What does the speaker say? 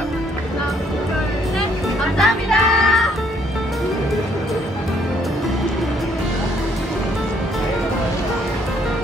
하나, 둘, 셋. 감사합니다.